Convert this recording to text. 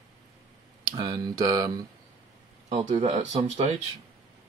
And I'll do that at some stage.